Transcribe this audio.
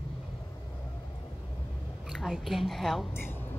I can help.